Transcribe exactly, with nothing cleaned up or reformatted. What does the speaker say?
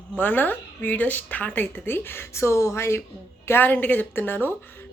మన video start అవుతుంది. So I గ్యారంటీగా చెప్తున్నాను.